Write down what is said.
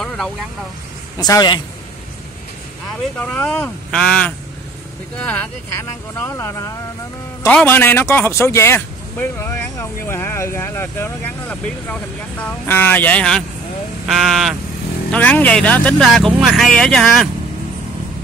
Nó đâu gắn đâu. Sao vậy? Ai biết đâu nó. À. Thì cái khả năng của nó là nó có bữa nay nó có hộp số ve. Không biết nó gắn không, nhưng mà hả là kêu nó gắn, nó là biến nó đâu thành gắn đâu. À vậy hả? Ừ. À nó gắn vậy đó tính ra cũng hay á chứ ha.